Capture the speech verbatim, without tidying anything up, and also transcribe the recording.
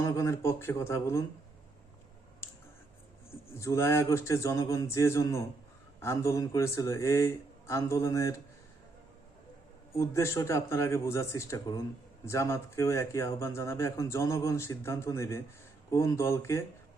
জনগণের পক্ষে কথা বলুন। জুলাই আগস্টে জনগণ যে জন্য আন্দোলন করেছিল, এই আন্দোলনের উদ্দেশ্যটা আপনারা আগে বোঝার চেষ্টা করুন। জামাতকেও একই আহ্বান জানাবে। এখন জনগণ সিদ্ধান্ত নেবে কোন দলকে।